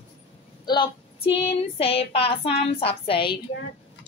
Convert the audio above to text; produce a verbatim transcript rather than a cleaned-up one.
六千四百三十四。一。